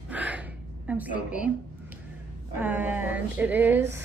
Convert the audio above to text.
I'm sleepy. And it is